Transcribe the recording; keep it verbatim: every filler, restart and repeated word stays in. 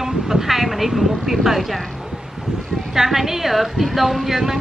បន្ថែមអានេះមួយមុខទៀតទៅចាចាហើយនេះខ្ទិះដូងយើងហ្នឹង។